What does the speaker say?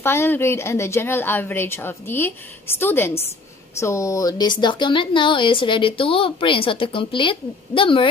Final grade and the general average of the students. So this document now is ready to print. So to complete the merge,